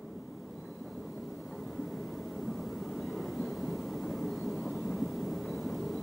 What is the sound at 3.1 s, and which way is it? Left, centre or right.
Vehicle, centre.